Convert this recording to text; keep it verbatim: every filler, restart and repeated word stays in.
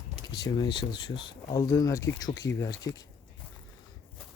Geçirmeye çalışıyoruz. Aldığım erkek çok iyi bir erkek.